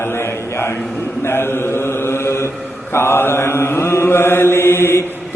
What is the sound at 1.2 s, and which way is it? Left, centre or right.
Mantra, left.